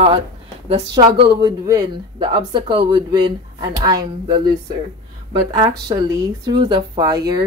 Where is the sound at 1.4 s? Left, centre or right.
Centre.